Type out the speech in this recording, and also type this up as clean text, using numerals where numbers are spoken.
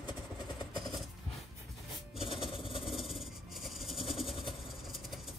(no speech)